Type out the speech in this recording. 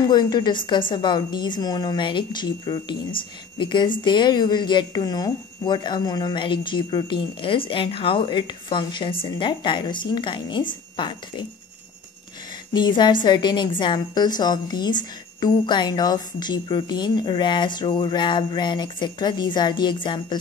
I'm going to discuss about these monomeric G proteins because there you will get to know what a monomeric G protein is and how it functions in that tyrosine kinase pathway. These are certain examples of these two kind of G protein, RAS, Rho, Rab, RAN, etc. These are the examples.